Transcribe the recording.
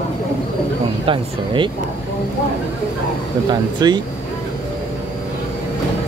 淡水，淡水。